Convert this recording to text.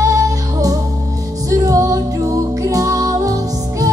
Z rodu královského.